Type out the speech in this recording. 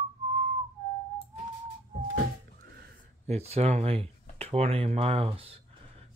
It's only 20 miles.